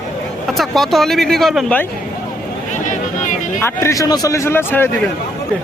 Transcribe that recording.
আচ্ছা, কত হলে বিক্রি করবেন ভাই? 38-39 হলে ছেড়ে দিবেন।